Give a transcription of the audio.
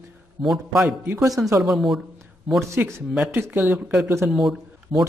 Mode 5 equation solver mode, mode 6 matrix calculation mode, mode